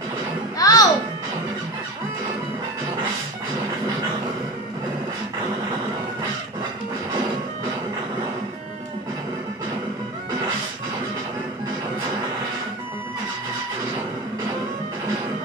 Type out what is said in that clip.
No!